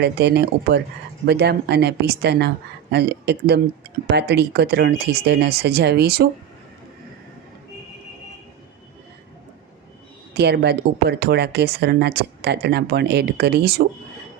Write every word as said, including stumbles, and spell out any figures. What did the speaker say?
તેને ઉપર બદામ અને પિસ્તાના એકદમ પાતળી કતરણથી તેને સજાવીશું. ત્યારબાદ ઉપર થોડા કેસરના તાતણા પણ એડ કરીશું.